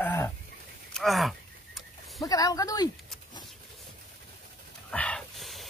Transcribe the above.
Mời các bạn một cái đuôi.